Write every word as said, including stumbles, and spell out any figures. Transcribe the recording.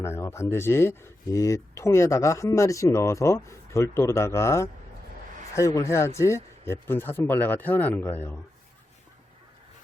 반드시 이 통에다가 한 마리씩 넣어서 별도로다가 사육을 해야지 예쁜 사슴벌레가 태어나는 거예요.